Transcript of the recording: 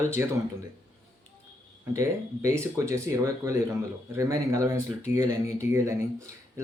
జీతం ఉంటుంది. అంటే బేసిక్ వచ్చేసి 21,700, రిమైనింగ్ అలవెన్స్లు టీఏలని, డిఏలని.